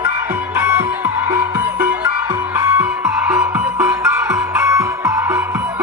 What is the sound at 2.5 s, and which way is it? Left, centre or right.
Music, centre.